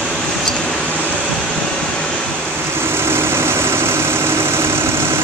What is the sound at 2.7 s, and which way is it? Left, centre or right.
Vehicle, right.